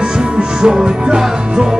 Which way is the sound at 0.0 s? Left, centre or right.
Right.